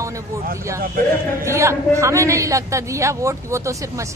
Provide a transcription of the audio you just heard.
ने वोट दिया, हमें नहीं लगता दिया वोट, वो तो सिर्फ।